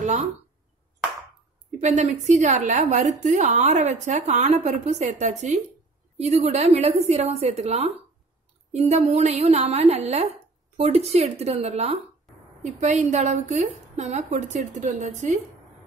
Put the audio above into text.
இப்போ இந்த மிக்சி ஜாரில் வறுத்து ஆற வச்ச காணப்பருப்பு சேர்த்தாச்சு. இது கூட மிளகு சீரகம் சேர்த்துக்கலாம். இந்த மூணையும் நாம் நல்லா பொடிச்சு எடுத்துகிட்டு வந்துடலாம். இப்போ இந்த அளவுக்கு நம்ம பொடிச்சு எடுத்துகிட்டு வந்தாச்சு.